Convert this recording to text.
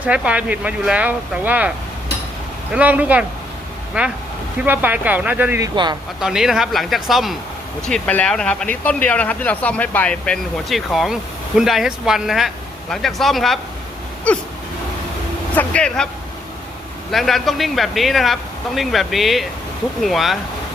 ใช้ปลายผิดมาอยู่แล้ว แต่ว่า เดี๋ยวลองดูก่อน นะ คิดว่าปลายเก่าน่าจะดีกว่า ตอนนี้นะครับหลังจากซ่อมหัวฉีดไปแล้วนะครับ อันนี้ต้นเดียวนะครับที่เราซ่อมให้ไปเป็นหัวฉีดของ Hyundai H1 นะฮะหลังจากซ่อมครับ สังเกตครับ แรงดันต้องนิ่งแบบนี้นะครับ ต้องนิ่งแบบนี้ทุกหัว